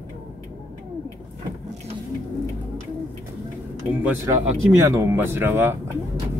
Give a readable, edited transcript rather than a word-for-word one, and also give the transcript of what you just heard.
御柱、秋宮の御柱は。